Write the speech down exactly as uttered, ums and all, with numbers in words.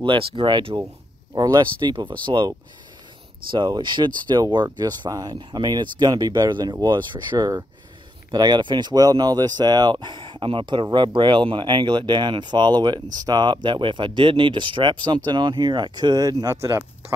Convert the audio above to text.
Less gradual or less steep of a slope. So it should still work just fine. I mean, it's gonna be better than it was for sure. But I gotta finish welding all this out. I'm gonna put a rub rail. I'm gonna angle it down and follow it and stop. That way, if I did need to strap something on here, I could. Not that I probably